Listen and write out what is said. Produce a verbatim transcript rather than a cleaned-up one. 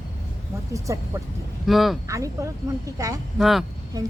मग ती चटपटती हं. आणि परत म्हणती काय हा. ह्यांची.